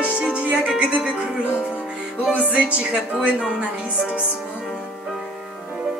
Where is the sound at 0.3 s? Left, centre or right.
Right.